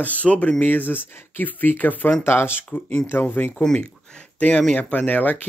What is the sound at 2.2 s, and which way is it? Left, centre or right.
Speech, left.